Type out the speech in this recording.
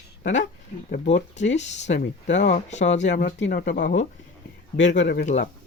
তাই না? তো 32 সেমি। তো সহজে আমরা 3টা বাহু বের করে ফেললাম।